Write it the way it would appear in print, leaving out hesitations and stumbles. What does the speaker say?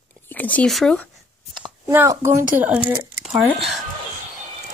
You can see through. Now, going to the other part.